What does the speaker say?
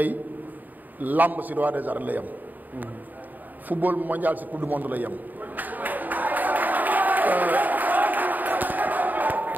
Làmb si roi des arènes la yem. Football mondial si coupe du monde la yem.